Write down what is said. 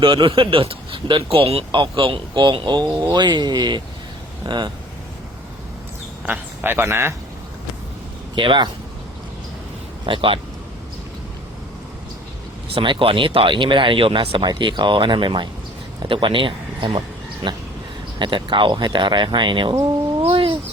เดินเดินเดินโกงออกโกงโกงโอ้ย เออ อ่ะไปก่อนนะ โอเคป่ะ ไปก่อน สมัยก่อนนี้ต่ออย่างนี้ไม่ได้นะโยมนะ สมัยที่เขาอันนั้นใหม่ๆแต่ทุกวันนี้ให้หมดนะ ให้แต่เกาให้แต่อะไรให้เนี่ยโอ้ย